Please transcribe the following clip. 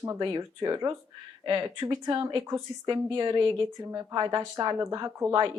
Da yürütüyoruz. TÜBİTAK'ın ekosistemi bir araya getirme, paydaşlarla daha kolay